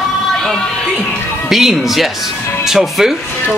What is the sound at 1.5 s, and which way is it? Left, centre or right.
Speech, centre.